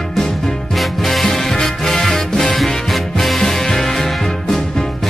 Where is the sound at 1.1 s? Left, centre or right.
Centre.